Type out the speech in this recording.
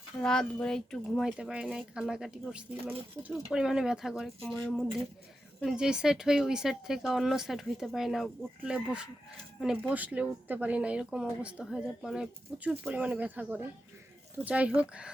রাত ভরে একটু ঘুমাইতে পারি নাই, কান্নাকাটি করছি, মানে প্রচুর পরিমাণে ব্যথা করে কোমরের মধ্যে। মানে যেই সাইড হই ওই সাইড থেকে অন্য সাইড হইতে পারি না, উঠলে মানে বসলে উঠতে পারি না, এরকম অবস্থা হয়ে যায়, মানে প্রচুর পরিমাণে ব্যথা করে। তো যাই হোক।